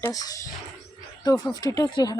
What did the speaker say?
250 to 300.